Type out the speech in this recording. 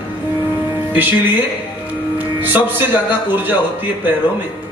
इसीलिए सबसे ज्यादा ऊर्जा होती है पैरों में।